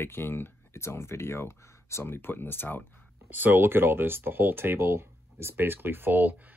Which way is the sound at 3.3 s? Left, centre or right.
Right.